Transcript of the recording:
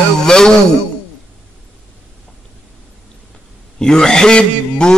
يحب.